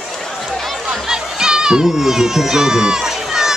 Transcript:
The Warriors will take over.